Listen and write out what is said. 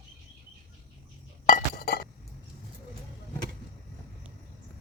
(no speech)